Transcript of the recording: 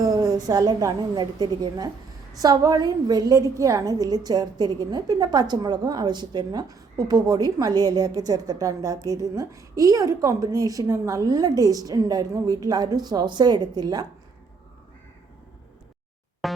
സാലഡാണ് ഇന്ന് എടുത്തിരിക്കുന്നത്. സവാളയും വെള്ളരിക്കയാണ് ഇതിൽ ചേർത്തിരിക്കുന്നത്. പിന്നെ പച്ചമുളകും ആവശ്യത്തിന് ഉപ്പുപൊടി മല്ലിയിലയൊക്കെ ചേർത്തിട്ടാണ് ഉണ്ടാക്കിയിരുന്നത്. ഈ ഒരു കോമ്പിനേഷന് നല്ല ടേസ്റ്റ് ഉണ്ടായിരുന്നു. വീട്ടിലാരും സോസേ എടുത്തില്ല.